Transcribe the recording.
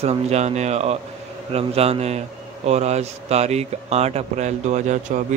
रमज़ान है और आज तारीख 8 अप्रैल 2024।